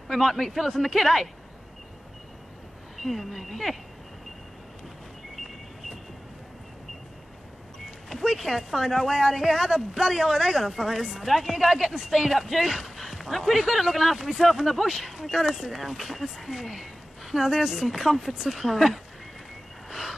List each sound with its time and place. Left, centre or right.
0.1 s speech: centre
3.0 s speech: centre
8.1 s speech: centre
12.3 s speech: centre
17.8 s speech: centre
19.9 s a sound: centre